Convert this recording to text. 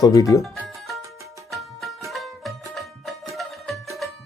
Video.